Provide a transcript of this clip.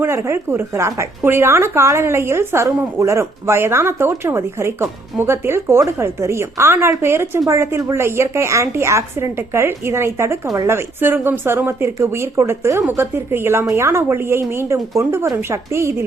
நிபுணர்கள் கூறுகிறார்கள். குளிரான காலநிலையில் சருமம் உலரும், வயதான தோற்றம் அதிகரிக்கும், முகத்தில் கோடுகள் தெரியும். ஆனால் பேரிச்சம்பழத்தில் உள்ள இயற்கை ஆன்டி ஆக்சிடென்ட்டுகள் இதனை தடுக்க வல்லவை. சுருங்கும் சருமத்திற்கு உயிர் கொடுத்து முகத்திற்கு இளமையான ஒளியை மீண்டும் கொண்டு வரும் சக்தி இதில்